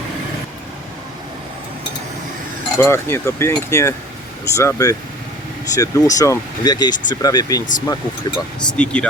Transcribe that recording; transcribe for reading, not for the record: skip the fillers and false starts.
Pachnie to pięknie, żaby się duszą w jakiejś przyprawie 5 smaków chyba. Sticky.